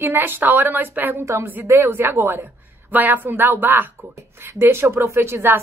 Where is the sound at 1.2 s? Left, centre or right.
Right.